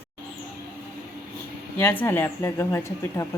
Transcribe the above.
या झाल्या आपल्या गव्हाच्या पिठापासून.